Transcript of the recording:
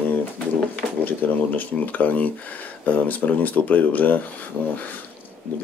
Budu hovořit jenom o dnešním utkání. My jsme do něj vstoupili dobře.